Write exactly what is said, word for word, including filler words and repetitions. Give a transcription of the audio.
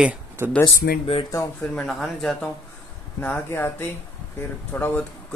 तो दस मिनट बैठता हूँ, फिर मैं नहाने जाता हूँ। नहा के आते ही फिर थोड़ा बहुत।